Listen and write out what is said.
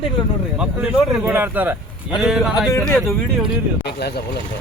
ನೋಡ್ರಿ. ಮಕ್ಕಳು ನೋಡ್ರಿ, ಓಡಾಡ್ತಾರೆ. ಅದು ಇಡ್ರಿ, ಅದು ವಿಡಿಯೋ ಹಿಡೀರಿ.